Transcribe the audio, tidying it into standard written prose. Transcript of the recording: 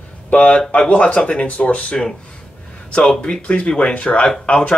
But I will have something in store soon. So please be waiting. Sure, I will try.